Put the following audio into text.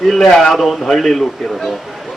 ಇಲ್ಲೇ ಯಾವುದೋ ಒಂದು ಹಳ್ಳಿಲಿ ಹುಟ್ಟಿರೋದು.